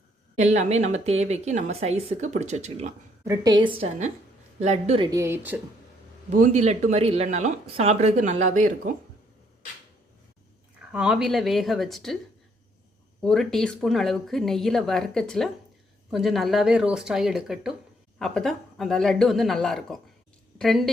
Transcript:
எல்லாமே நம்ம தேவைக்கு நம்ம சைஸுக்கு பிடிச்சி வச்சுக்கலாம். ஒரு டேஸ்டான லட்டு ரெடி ஆயிடுச்சு. பூந்தி லட்டு மாதிரி இல்லைனாலும் சாப்பிட்றதுக்கு நல்லாவே இருக்கும். ஆவியில் வேக வச்சுட்டு ஒரு டீஸ்பூன் அளவுக்கு நெய்யில் வறுக்கச்சில் கொஞ்சம் நல்லாவே ரோஸ்டாகி எடுக்கட்டும். அப்போ தான் அந்த லட்டு வந்து நல்லாயிருக்கும். ட்ரெண்டிங்.